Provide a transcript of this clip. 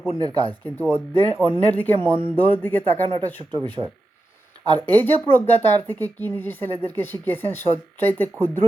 পুণ্যের কাজ, কিন্তু অন্যের দিকে মন্দ দিকে তাকানো এটা ছোট্ট বিষয়। আর এই যে প্রজ্ঞা তার থেকে কি নিজের ছেলেদেরকে শিখিয়েছেন, সবচাইতে ক্ষুদ্র।